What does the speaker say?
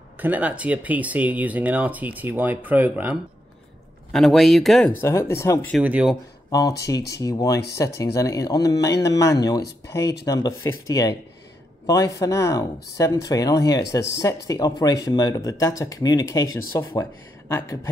Connect that to your PC using an RTTY program, and away you go. So I hope this helps you with your RTTY settings. And in the manual, it's page number 58. Bye for now, 7.3. And on here it says, set the operation mode of the data communication software.